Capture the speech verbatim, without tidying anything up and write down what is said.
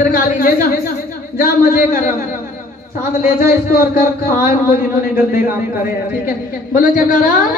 काली ले जा, जा मजे कर रहा हूँ, साथ ले जा इसको और कर खा इनको जिन्होंने गंदे काम करे हैं, ठीक है। बोलो जयकारा।